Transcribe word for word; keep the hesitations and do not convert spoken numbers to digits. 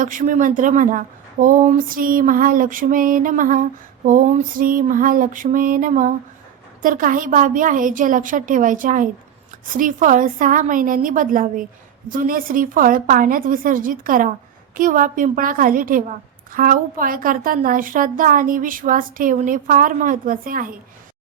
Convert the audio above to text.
लक्ष्मी मंत्र म्हणा. ओम श्री महालक्ष्मी नमः, ओम श्री महालक्ष्मी नमः. तर काही बाबी आहेत ज्या लक्षात ठेवायच्या आहेत. श्रीफळ सहा महिन्यांनी बदलावे. जुने श्रीफळ पाण्यात विसर्जित करा किंवा पिंपळाखाली ठेवा. हा उपाय करताना श्रद्धा आणि विश्वास ठेवणे फार महत्त्वाचे आहे.